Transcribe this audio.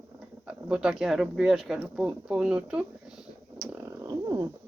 Бо так я роблю, я ж кажу, повноту. Ну,